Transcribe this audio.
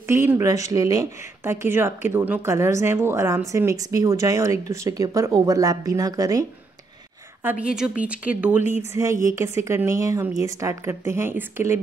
Clean brush ले लें ताकि जो आपके दोनों कलर्स हैं वो आराम से मिक्स भी हो जाएं और एक दूसरे के ऊपर ओवरलैप भी ना करें। अब ये जो बीच के दो लीव्स हैं ये कैसे करने हैं, हम ये स्टार्ट करते हैं। इसके लिए।